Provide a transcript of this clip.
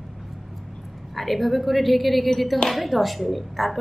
আর এভাবে করে ঢেকে রেখে দিতে হবে 10 মিনিট। তারপর।